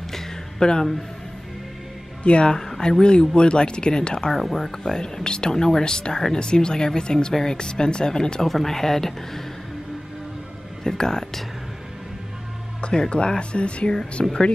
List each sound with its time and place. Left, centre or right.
0.1 s a sound: centre
2.2 s speech: left
4.3 s speech: centre
8.5 s speech: centre
10.8 s speech: centre
13.1 s speech: left
14.2 s speech: centre